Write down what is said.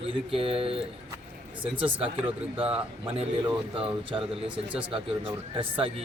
ಇದಕ್ಕೆ ಸೆನ್ಸಸ್ಗೆ ಹಾಕಿರೋದ್ರಿಂದ, ಮನೆಯಲ್ಲಿರುವಂಥ ವಿಚಾರದಲ್ಲಿ ಸೆನ್ಸಸ್ಗೆ ಹಾಕಿರೋದ್ರಿಂದ ಅವರು ಸ್ಟ್ರೆಸ್ ಆಗಿ.